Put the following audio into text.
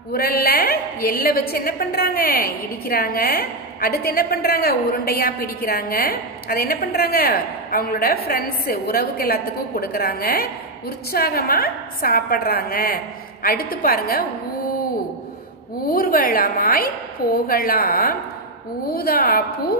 உரல்ல எள்ளை வச்சு என்ன பண்றாங்க? இடிக்கிறாங்க. அடுத்து என்ன பண்றாங்க? உருண்டையா பிடிக்கிறாங்க. அதை என்ன பண்றாங்க? அவங்களோட ஃப்ரெண்ட்ஸ் உறவுக்கு எல்லாத்துக்கும் கொடுக்கறாங்க. உற்சாகமா சாப்பிடுறாங்க. அடுத்து பாருங்க, ஊர்வலமாய் போகலாம், ஊதாப்பூ.